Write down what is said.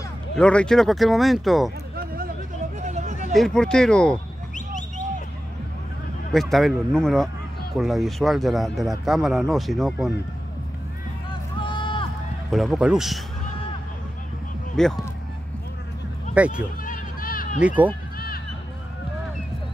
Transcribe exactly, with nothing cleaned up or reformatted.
Lo reitero en cualquier momento. El portero. Cuesta ver los números con la visual de la, de la cámara, no, sino con, con la poca luz. Viejo. Pequio. Nico.